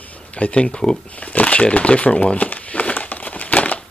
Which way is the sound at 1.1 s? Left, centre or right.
Left.